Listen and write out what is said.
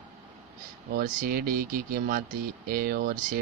और CD की कीमत ए और सी।